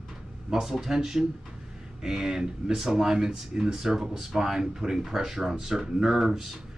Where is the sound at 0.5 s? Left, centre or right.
Centre.